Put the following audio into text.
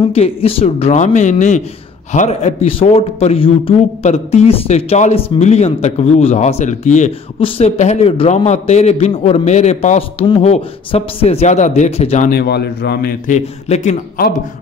क्योंकि इस ड्रामे ने हर एपिसोड पर यूट्यूब पर 30 से 40 मिलियन तक व्यूज़ हासिल किए। उससे पहले ड्रामा तेरे बिन और मेरे पास तुम हो सबसे ज़्यादा देखे जाने वाले ड्रामे थे, लेकिन अब।